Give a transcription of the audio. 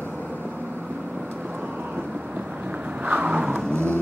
(no speech)